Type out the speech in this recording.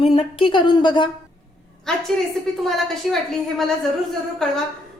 तुम्ही नक्की करून बघा. आजची रेसिपी तुम्हाला कशी वाटली हे मला जरूर जरूर कळवा.